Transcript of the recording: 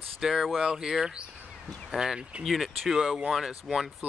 Stairwell here, and unit 201 is one floor.